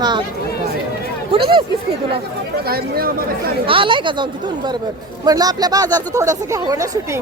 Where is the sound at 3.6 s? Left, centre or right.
Right.